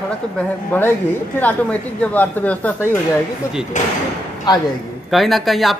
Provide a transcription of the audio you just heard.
थोड़ा तो बढ़ेगी, फिर ऑटोमेटिक जब अर्थव्यवस्था सही हो जाएगी तो जी। आ जाएगी। कहीं ना कहीं आप।